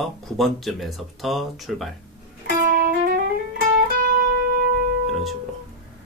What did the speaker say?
9번쯤에서부터 출발. 이런 식으로.